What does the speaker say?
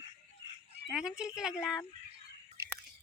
এখন ছিলতে লাগলাম।